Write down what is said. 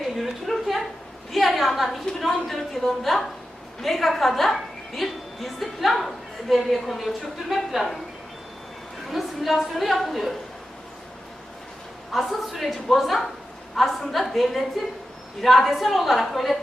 Yürütülürken diğer yandan 2014 yılında MGK'da bir gizli plan devreye konuyor, çöktürme planı. Bunun simülasyonu yapılıyor. Asıl süreci bozan aslında devletin iradesel olarak öyle.